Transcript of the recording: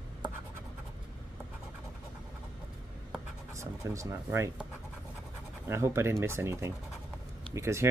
Something's not right. I hope I didn't miss anything, because here